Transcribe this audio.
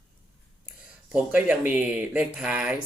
ผมก็ยังมีเลขท้าย